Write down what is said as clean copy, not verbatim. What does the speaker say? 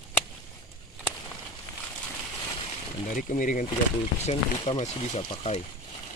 Dan dari kemiringan 30% kita masih bisa pakai.